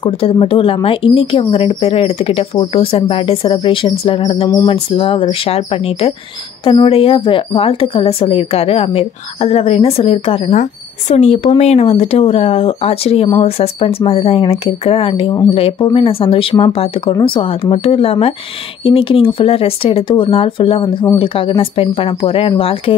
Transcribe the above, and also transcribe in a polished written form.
கொடுத்தது மட்டும் இல்லாமல் இன்றைக்கி அவங்க ரெண்டு பேரும் எடுத்துக்கிட்ட photos and birthday செலிப்ரேஷன்ஸில் நடந்த மூமெண்ட்ஸ்லாம் அவர் ஷேர் பண்ணிவிட்டு தன்னுடைய வாழ்த்துக்களை சொல்லியிருக்காரு அமீர். அதில் அவர் என்ன சொல்லியிருக்காருன்னா, ஸோ நீ எப்போவுமே என்னை வந்துட்டு ஒரு ஆச்சரியமாக ஒரு சஸ்பென்ஸ் மாதிரி தான் எனக்கு இருக்கிற, அண்ட் உங்களை எப்போவுமே நான் சந்தோஷமாக பார்த்துக்கணும். ஸோ அது மட்டும் இல்லாமல் இன்றைக்கி நீங்கள் ஃபுல்லாக ரெஸ்ட் எடுத்து ஒரு நாள் ஃபுல்லாக வந்து உங்களுக்காக நான் ஸ்பெண்ட் பண்ண போகிறேன். அண்ட் வாழ்க்கையை